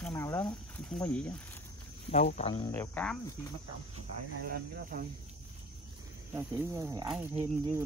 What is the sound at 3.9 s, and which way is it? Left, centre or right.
Speech, right.